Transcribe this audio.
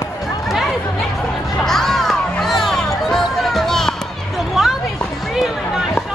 That is an excellent shot. Oh, a little bit of a lob. The lob is really nice.